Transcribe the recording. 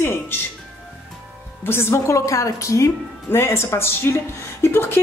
Vocês vão colocar aqui, né, essa pastilha. E por que